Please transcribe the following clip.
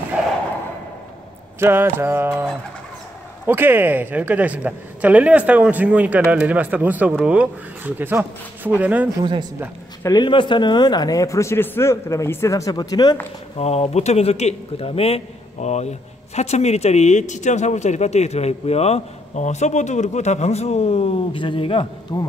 자. 오케이. 자, 여기까지 하겠습니다. 자, 랠리마스터가 오늘 주인공이니까 랠리마스터 논스톱으로 이렇게 해서 수거되는 동영상이었습니다. 자, 랠리마스터는 안에 브러시리스, 그 다음에 2셀 3셀 버티는 모터 변속기, 그 다음에 4000mAh짜리 7.4V짜리 배터리 들어가 있고요. 서보도 그렇고 다 방수 기자재가 너무.